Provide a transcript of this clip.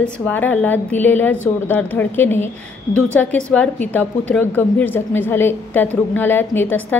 स्वाराला दिलेल्या जोरदार धडकेने दुचाकीस्वार पिता पुत्र गंभीर जखमी झाले. त्यात रुग्णालयात नेत असताना.